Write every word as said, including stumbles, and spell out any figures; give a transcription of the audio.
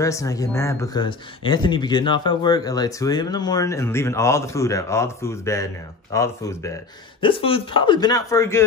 And I get mad because Anthony be getting off at work at like two A M in the morning and leaving all the food out. All the food's bad now. All the food's bad. This food's probably been out for a good